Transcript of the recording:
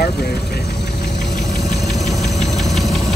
Harbor Air Base.